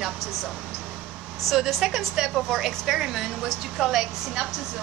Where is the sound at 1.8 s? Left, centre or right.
Centre.